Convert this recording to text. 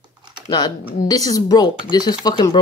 Nah, this is broke. This is fucking broke.